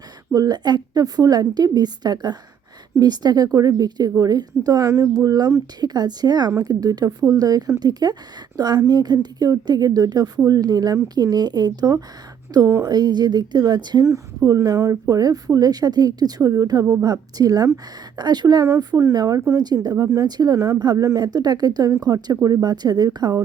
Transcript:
বললো একটা ফুল আন্টি 20 টাকা, 20 টাকা করে বিক্রি করি। তো আমি বললাম ঠিক আছে, আমাকে দুইটা ফুল দাও এখান থেকে। তো আমি এখান থেকে ওর থেকে দুইটা ফুল নিলাম কিনে। এই তো এই যে দেখতে পাচ্ছেন, ফুল নেওয়ার পরে ফুলের সাথে একটু ছবি উঠাবো ভাবছিলাম। আসলে আমার ফুল নেওয়ার কোনো চিন্তা ভাবনা ছিল না, ভাবলাম এত টাকাই তো আমি খরচা করি বাচ্চাদের খাওয়ানো।